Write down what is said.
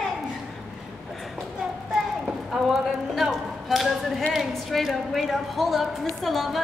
What's up with that thing? I wanna know, how does it hang? Straight up, wait up, hold up, Mr. Lover.